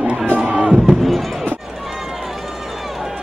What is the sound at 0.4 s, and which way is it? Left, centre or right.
Beatboxing, right.